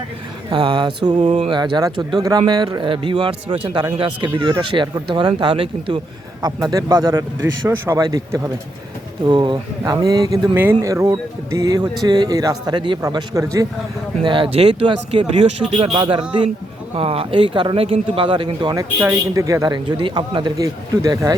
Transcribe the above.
So যারা 14 গ্রামের viewers রয়েছেন তারা কিন্তু আজকে ভিডিওটা শেয়ার করতে পারেন, তাহলে কিন্তু আপনাদের বাজারের দৃশ্য সবাই দেখতে পাবে। তো আমি কিন্তু মেইন রোড দিয়ে হচ্ছে এই রাস্তাটা দিয়ে প্রবেশ করেছি। যেহেতু আজকে বৃহস্পতিবার বাজারের দিন, এই কারণে কিন্তু বাজারে কিন্তু অনেকটাই কিন্তু গ্যাদারিং। যদি আপনাদেরকে একটু দেখাই।